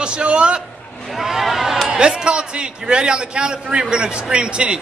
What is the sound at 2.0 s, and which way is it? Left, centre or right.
A man's voice, centre.